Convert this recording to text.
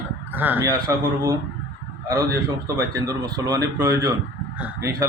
হ্যাঁ। আমি আশা করব আরও যে সমস্ত বাচ্চাদের মুসলমানের প্রয়োজন, ইনশাল্লাহ।